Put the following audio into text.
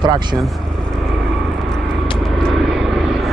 Traction.